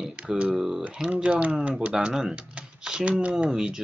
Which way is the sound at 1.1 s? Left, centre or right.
Centre.